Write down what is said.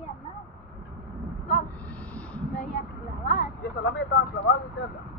Solo. Me había clavadas. Y esa la mía estaban clavadas, Griselda.